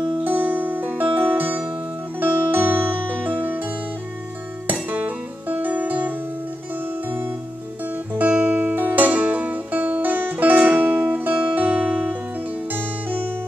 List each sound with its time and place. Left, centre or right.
0.2 s music: right
8.2 s music: right
11.4 s music: right